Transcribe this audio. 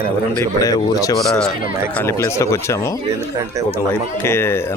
ఎందుకంటే ఇప్పుడే ఊరి చివర ఖాళీ ప్లేస్లోకి వచ్చాము. ఎందుకంటే ఒక వైపుకి.